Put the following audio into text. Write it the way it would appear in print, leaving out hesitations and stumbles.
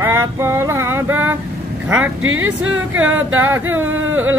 भात पलाउँदा घाँटी सुक्यो दाजुलाई।